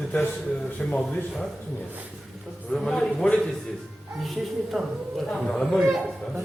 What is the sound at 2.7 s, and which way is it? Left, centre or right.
Speech, centre.